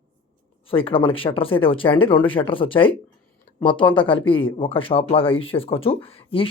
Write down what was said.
So ఇక్కడ మనకి shutters అయితే వచ్చాయండి. 2 షట్టర్స్ వచ్చాయి. మొత్తం అంతా కలిపి ఒక షాప్ లాగా యూజ్ చేసుకోవచ్చు. ఈ.